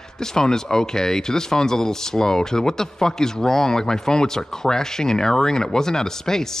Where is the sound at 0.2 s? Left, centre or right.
Centre.